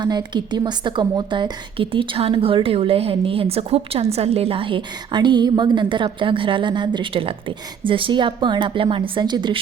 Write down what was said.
आहेत, किती मस्त कमवत आहेत, किती छान घर ठेवलं आहे ह्यांनी, ह्यांचं खूप छान चाललेलं आहे. आणि मग नंतर आपल्या घराला ना दृष्टी लागते. जशी आपण आपल्या माणसांची दृष्टी.